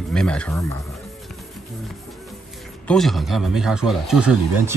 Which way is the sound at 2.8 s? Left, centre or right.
Centre.